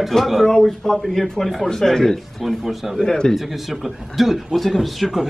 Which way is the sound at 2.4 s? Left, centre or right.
Centre.